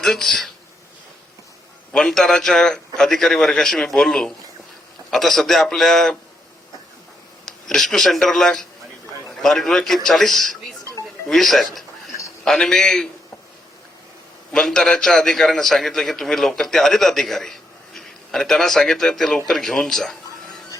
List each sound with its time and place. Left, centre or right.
0.0 s a man's voice: centre
1.9 s a man's voice: centre
7.4 s a man's voice: centre
14.5 s a man's voice: centre